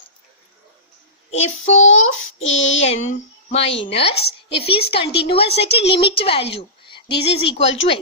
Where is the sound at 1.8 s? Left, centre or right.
Left.